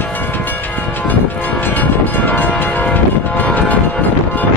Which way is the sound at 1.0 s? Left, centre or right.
Left.